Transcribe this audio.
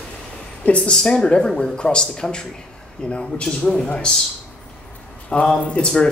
It's the standard everywhere across the country, you know, which is really nice. It's very